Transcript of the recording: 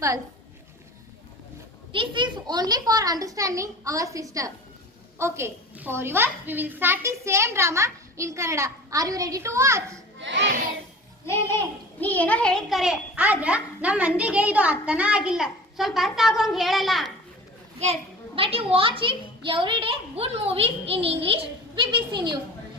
This is only for understanding our system. Okay, for yours, we will start the same drama in Kannada. Are you ready to watch? ಲೇ ಲೇ, ನೀ ಏನೋ ಹೇಳಿದ್ ಕರೆ, ಆದ್ರ ನಮ್ಮ ಮಂದಿಗೆ ಇದು ಅರ್ಥನ ಆಗಿಲ್ಲ. ಸ್ವಲ್ಪ ಅರ್ಥ ಆಗೋಂಗ್ ಹೇಳಲ್ಲ. Yes, but you watch it every day, good movies in English, BBC News.